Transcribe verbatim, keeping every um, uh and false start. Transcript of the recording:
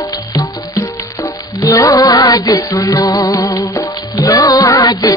लो आज सुनो, लो आज।